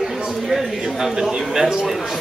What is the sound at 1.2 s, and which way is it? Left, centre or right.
Speech, centre.